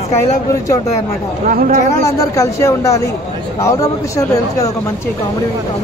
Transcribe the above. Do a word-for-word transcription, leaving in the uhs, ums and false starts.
Skylab గురించి ఉంటుంది అనమాట. జనాలు అందరూ కలిసే ఉండాలి. రాహుల్ రామకృష్ణ తెలుసు కదా, ఒక మంచి కామెడీ.